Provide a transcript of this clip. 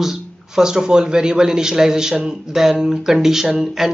First of all variable initialization, then condition, and